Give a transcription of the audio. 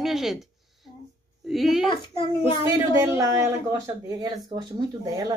Minha gente. E os filhos dele lá, ela gosta dele, elas gostam muito dela.